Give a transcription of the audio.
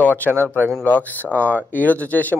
Our channel Praveen vlogs. ఈరోజు వచ్చేసి.